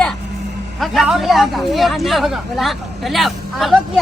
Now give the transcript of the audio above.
હગા, લાવો, હગા. ના, ના, ના, એટલે આલો.